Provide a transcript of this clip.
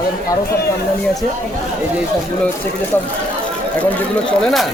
আরও সব জামদানি আছে। এই যে সবগুলো হচ্ছে কি যে সব এখন যেগুলো চলে না।